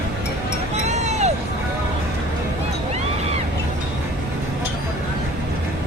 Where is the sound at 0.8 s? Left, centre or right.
Right.